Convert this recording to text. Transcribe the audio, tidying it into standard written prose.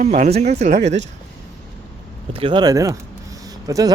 많은 생각들을 하게 되죠. 어떻게 살아야 되나? 어떤